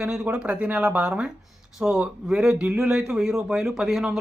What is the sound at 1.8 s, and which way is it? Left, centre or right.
Speech, centre.